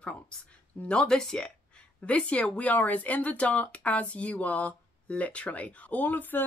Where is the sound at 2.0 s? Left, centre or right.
Left.